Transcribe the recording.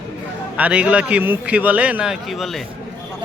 আর এগুলা কি মুখী বলে না কি বলে?